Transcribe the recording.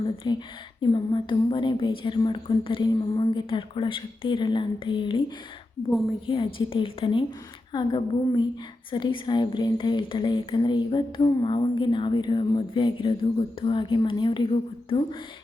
ನೋಡಿದ್ರೆ ನಿಮ್ಮಮ್ಮ ತುಂಬಾ ಬೇಜಾರು ಮಾಡ್ಕೊತಾರೆ, ನಿಮ್ಮಮ್ಮಂಗೆ ತಡ್ಕೊಳ್ಳೋ ಶಕ್ತಿ ಇರಲ್ಲ ಅಂತ ಹೇಳಿ ಭೂಮಿಗೆ ಅಜಿತ್ ಹೇಳ್ತಾನೆ. ಆಗ ಭೂಮಿ ಸರಿ ಸಾಹೇಬ್ರೆ ಅಂತ ಹೇಳ್ತಾಳೆ. ಯಾಕಂದರೆ ಇವತ್ತು ಮಾವಂಗೆ ನಾವಿರೋ ಮದುವೆ ಆಗಿರೋದು ಗೊತ್ತು, ಹಾಗೆ ಮನೆಯವರಿಗೂ ಗೊತ್ತು.